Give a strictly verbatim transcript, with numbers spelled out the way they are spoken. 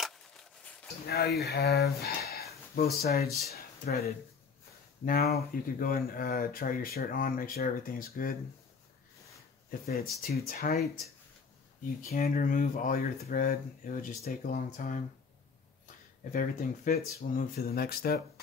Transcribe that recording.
So now you have both sides threaded. Now you could go and uh, try your shirt on, make sure everything's good. If it's too tight, you can remove all your thread. It would just take a long time. If everything fits, we'll move to the next step.